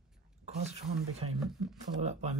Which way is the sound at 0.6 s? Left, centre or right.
Centre.